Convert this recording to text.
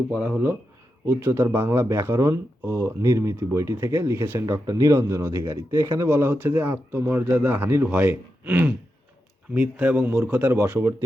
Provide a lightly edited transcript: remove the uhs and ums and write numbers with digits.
পড়া হলো উচ্চতর বাংলা ব্যাকরণ ও নির্মিতি বইটি থেকে, লিখেছেন ডক্টর নিরঞ্জন অধিকারী। তো এখানে বলা হচ্ছে যে আত্মমর্যাদা হানির ভয়ে মিথ্যা এবং মূর্খতার বশবর্তী।